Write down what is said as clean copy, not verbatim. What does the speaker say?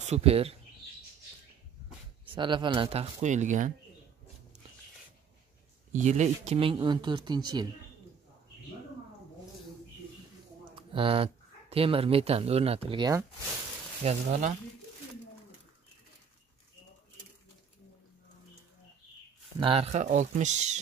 Super. Salafanlar taqib qo'yilgan. Yili 2014-yil. Temir metan o'rnatilgan. Gaz balon. Narxi 60.